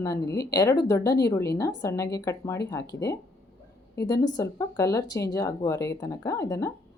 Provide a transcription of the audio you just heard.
ನಾನಿಲ್ಲಿ 2 ದೊಡ್ಡ ನೀರುಳ್ಳಿನ ಸಣ್ಣಗೆ ಕಟ್ ಮಾಡಿ ಹಾಕಿದೆ. ಇದನ್ನು ಸ್ವಲ್ಪ ಕಲರ್ ಚೇಂಜ್ ಆಗುವವರೆಗೆ ತನಕ ಇದನ್ನು.